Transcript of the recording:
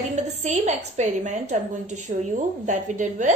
But the same experiment I'm going to show you that we did with.